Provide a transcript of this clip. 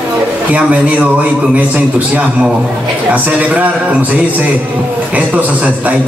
Que han venido hoy con ese entusiasmo a celebrar, como se dice, estos 63.